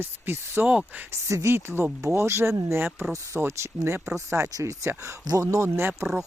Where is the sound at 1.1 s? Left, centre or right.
Right.